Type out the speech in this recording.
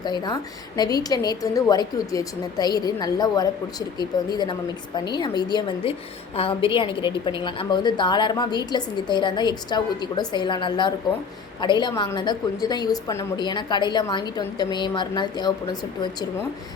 தான். நான் வீட்டில் நேற்று வந்து உரைக்கி ஊற்றி வச்சுருந்தேன் தயிர் நல்லா உரை பிடிச்சிருக்கு. இப்போ வந்து இதை நம்ம மிக்ஸ் பண்ணி நம்ம இதையே வந்து பிரியாணிக்கு ரெடி பண்ணிக்கலாம். நம்ம வந்து தாராளமாக வீட்டில் செஞ்ச தயிராக இருந்தால் எக்ஸ்ட்ரா ஊற்றி கூட செய்யலாம், நல்லாயிருக்கும். கடையில் வாங்கினதா கொஞ்சம் தான் யூஸ் பண்ண முடியும். ஏன்னா கடையில் வாங்கிட்டு வந்துட்டோமே மறுநாள் தேவைப்படும் சொல்லிட்டு வச்சுருவோம்.